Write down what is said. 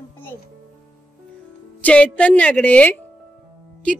चैतन्याकडे.